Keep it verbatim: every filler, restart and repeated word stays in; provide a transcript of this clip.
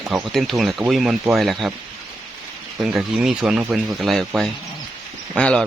เขาก็เต็มทุ่งแล้วก็บ่มีมอนปล่อยแหละครับ เพิ่นก็สิมีสวนของเพิ่นเพิ่นก็ไล่ออกไป มาหลอด